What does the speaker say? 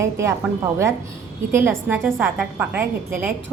ते आपण पाहूयात. इथे लसणाच्या 7-8 पाकळ्या घेतलेल्या आहेत.